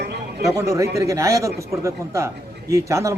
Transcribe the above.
ತಗೊಂಡು ರೈತರಿಗೆ ನ್ಯಾಯ ದೊರಕಿಸ್ಕೊಡ್ಬೇಕು ಅಂತ ಈ ಚಾನಲ್.